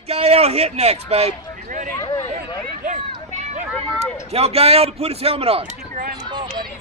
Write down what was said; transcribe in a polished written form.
Gael hit next, babe. Tell Gael to put his helmet on. Keep your eye on the ball, buddy.